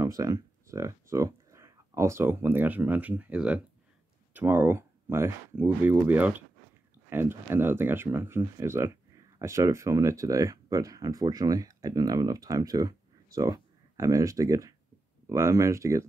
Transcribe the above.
I'm saying? So also, one thing I should mention is that tomorrow my movie will be out, and another thing I should mention is that I started filming it today, but unfortunately I didn't have enough time to, so I managed to get